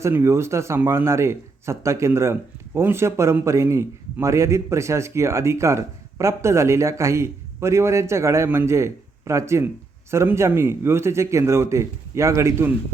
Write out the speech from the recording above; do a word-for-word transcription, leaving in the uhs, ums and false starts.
व्यवस्था सांभाळणारे सत्ताकेंद्र. वंशपरंपरेने मर्यादित प्रशासकीय अधिकार प्राप्त झालेल्या काही परिवारांच्या गढ्या म्हणजे प्राचीन सरंजामी व्यवस्थेचे केंद्र होते. या गढीतून.